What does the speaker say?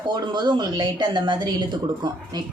போடும்போது உங்களுக்கு லைட்டாக அந்த மாதிரி இழுத்து கொடுக்கும் நெக்.